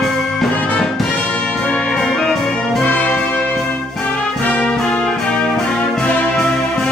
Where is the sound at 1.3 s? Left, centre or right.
Centre.